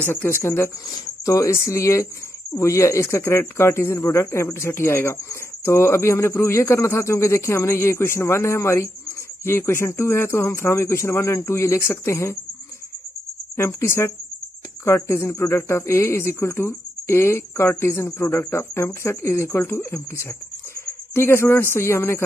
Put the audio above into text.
सकते हो इसके अंदर, तो इसलिए वो ये इसका Cartesian product empty set ही आएगा। तो अभी हमने प्रूव ये करना था, क्योंकि देखिए हमने ये इक्वेशन 1 है हमारी, ये इक्वेशन 2 है, तो हम from equation 1 and 2 ये लिख सकते हैं empty set Cartesian product of A is equal to A Cartesian product of empty set is equal to empty set। ठीक है स्टूडेंट्स, तो ये हमने।